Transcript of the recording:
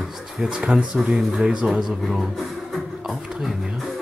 Jetzt kannst du den Laser also wieder aufdrehen, ja?